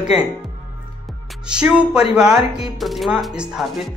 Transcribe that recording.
शिव परिवार की प्रतिमा स्थापित।